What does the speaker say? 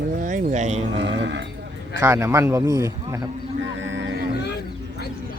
มื่อยเมื่อย ค่าน้ำมันบ่มีนะครับ